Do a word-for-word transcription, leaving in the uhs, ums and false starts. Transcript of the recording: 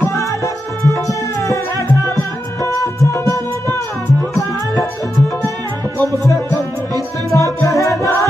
मुबारक तुम्हें, ऐसा बनना संवरना मुबारक तुम्हें। कम से कम इतना कहना।